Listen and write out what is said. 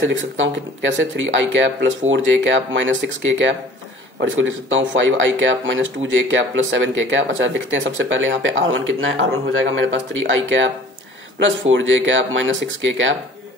लिख सकता हूँ कैसे, 3 i cap plus 4 j cap minus 6 k cap, और इसको लिख सकता हूँ 5 i cap minus 2 j cap plus 7 k cap। अच्छा लिखते हैं सबसे पहले यहाँ पे R1 कितना है, R1 हो जाएगा मेरे पास 3 i cap plus 4 j cap minus 6 k cap।